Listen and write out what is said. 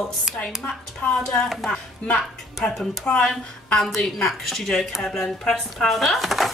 Stay Matte Powder, MAC Prep and Prime, and the MAC Studio Careblend Pressed Powder.